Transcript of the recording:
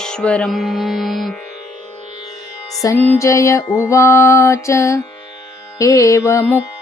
ईश्वरम्। सञ्जय उवाच। एवमुक्।